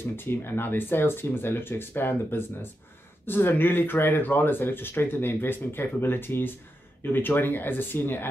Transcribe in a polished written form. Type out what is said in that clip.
Team and now their sales team as they look to expand the business. This is a newly created role as they look to strengthen their investment capabilities. You'll be joining as a senior